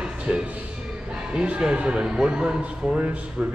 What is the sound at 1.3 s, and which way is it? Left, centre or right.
Speech, centre.